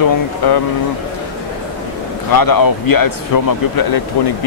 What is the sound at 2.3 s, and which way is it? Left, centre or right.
Speech, left.